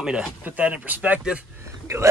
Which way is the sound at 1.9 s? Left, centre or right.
Right.